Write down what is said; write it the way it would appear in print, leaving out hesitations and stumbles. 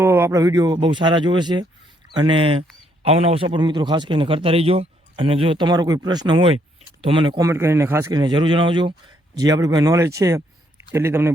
આપણા વિડીયો બહુ સારા જોવે છે અને આવો નવો સપોર્ટ મિત્રો ખાસ કરીને કરતા રહીજો. અને જો તમારો કોઈ પ્રશ્ન હોય તો મને કોમેન્ટ કરીને ખાસ કરીને જરૂર જણાવજો. જે આપણી પાસે નોલેજ છે એટલી તમને.